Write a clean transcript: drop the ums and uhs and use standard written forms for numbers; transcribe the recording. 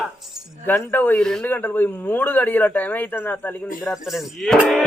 గంట పోయి 2 గంటలు పోయి 3 గడియల టైం అవుతుంది. ఆ తల్లికి నిద్ర వస్తలేదు.